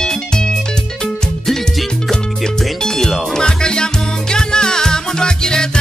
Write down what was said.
DJ Gabi the Painkiller. Makaia mungiona mundu akirete.